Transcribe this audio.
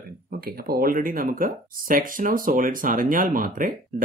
okay, അപ്പോൾ already നമുക്ക് section of solids അറിഞ്ഞാൽ മാത്രമേ